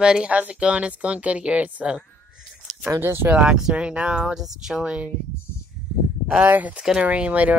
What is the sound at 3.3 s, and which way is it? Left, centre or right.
Speech, centre.